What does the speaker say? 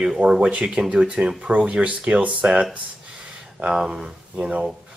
Or what you can do to improve your skill set, you know.